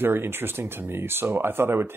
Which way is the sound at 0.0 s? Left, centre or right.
Right.